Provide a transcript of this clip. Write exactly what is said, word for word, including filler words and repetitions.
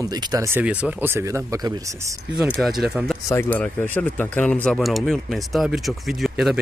Onda iki tane seviyesi var. O seviyeden bakabilirsiniz. yüz on iki Acil F M'den saygılar arkadaşlar. Lütfen kanalımıza abone olmayı unutmayın. Daha birçok video ya da